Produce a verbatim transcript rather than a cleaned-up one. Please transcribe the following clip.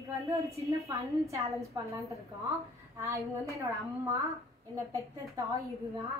இன்னைக்கு வந்து ஒரு சின்ன ஃபன் சேலஞ்ச் பண்ணலான்ட்டு இருக்கோம். ஆஹ் இவங்க வந்து என்னோட அம்மா, என்னை பெத்த தாய் இதுதான்.